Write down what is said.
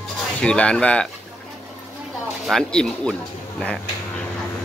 ชื่อร้านว่า ร้านอิ่มอุ่นนะฮะ